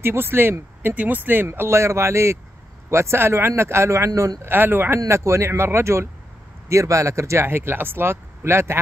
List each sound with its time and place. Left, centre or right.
0.0 s speech: right
4.1 s speech: right
4.4 s speech: right
6.7 s speech: right